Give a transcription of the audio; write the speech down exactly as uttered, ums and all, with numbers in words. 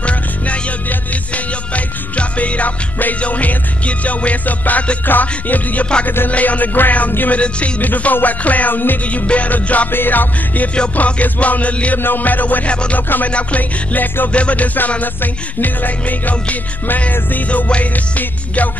Now your death is in your face. Drop it off, raise your hands, get your ass up out the car, empty your pockets and lay on the ground. Give me the cheese before I clown, nigga, you better drop it off. If your punk ass wanna live, no matter what happens, I'm coming out clean. Lack of evidence found on the scene. Nigga like me gon' get mines either way this shit go.